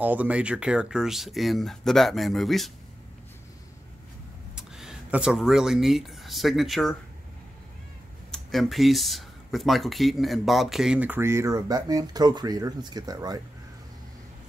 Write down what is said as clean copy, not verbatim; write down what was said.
All the major characters in the Batman movies. That's a really neat signature and piece with Michael Keaton and Bob Kane, the creator of Batman, co-creator, let's get that right.